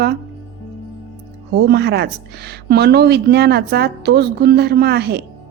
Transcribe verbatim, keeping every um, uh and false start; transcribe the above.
का? हो महाराज, मनोविज्ञानाचा तोच गुणधर्म आहे.